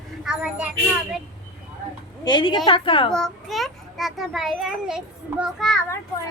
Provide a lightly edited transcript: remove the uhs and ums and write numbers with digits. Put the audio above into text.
আবার দেখা হবে। এইদিকে তাকাও। বকে tata, bye bye. Next বকা আবার পরে।